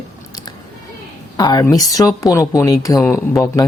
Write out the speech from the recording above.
আর মিশ্র পৌনঃপুনিক ভগ্নাংশ।